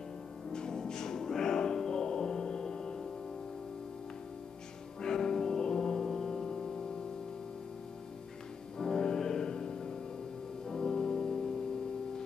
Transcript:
To tremble, tremble, tremble.